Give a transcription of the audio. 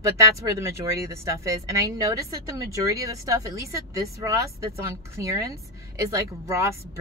But that's where the majority of the stuff is. And I noticed that the majority of the stuff, at least at this Ross that's on clearance, is like Ross.